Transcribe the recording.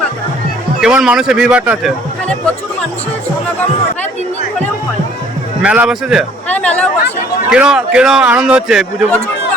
কেমন মানুষের ভিড় ভাট্টা আছে? এখানে প্রচুর মানুষের সমাগম হয়। হ্যাঁ, 3 দিন ধরেও হয়। মেলা বসেছে? হ্যাঁ, মেলাও বসে। কেন কেন আনন্দ হচ্ছে পুজো? প্রচন্ড।